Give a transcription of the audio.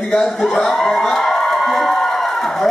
You guys, good job very much. Thank you.